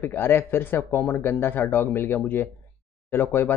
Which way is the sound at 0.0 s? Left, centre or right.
Left.